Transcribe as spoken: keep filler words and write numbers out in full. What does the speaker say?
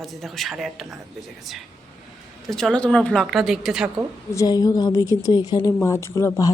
বাজে দেখো, সাড়ে আটটা নাগাদ বেজে গেছে। তো চলো তোমরা ভ্লগটা দেখতে থাকো। যাই হোক, আমি কিন্তু এখানে মাছগুলো।